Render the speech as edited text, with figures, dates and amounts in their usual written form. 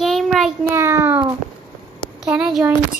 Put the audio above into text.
Game right now. Can I join?